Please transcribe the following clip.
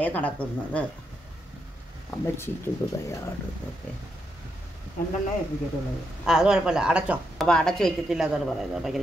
നടക്കുന്നത്. അമ്മച്ചി ചുടുകയാണ്. ഓക്കെ, രണ്ടെണ്ണേ വെക്കത്തുള്ളത്. ആ, അത് കുഴപ്പമില്ല, അടച്ചോ. അപ്പോൾ അടച്ചു വയ്ക്കത്തില്ല എന്നാണ് പറയുന്നത്. ഭയങ്കര.